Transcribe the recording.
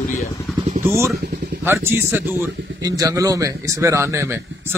है। दूर, हर चीज से दूर, इन जंगलों में, इस वीराने में।